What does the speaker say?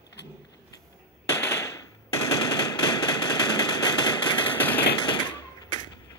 (no speech)